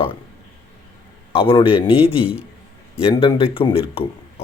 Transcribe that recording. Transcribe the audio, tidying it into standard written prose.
அவனுடைய நீதி என்றென்றைக்கும் நிற்கும்.